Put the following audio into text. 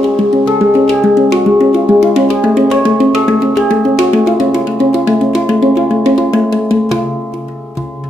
(no speech)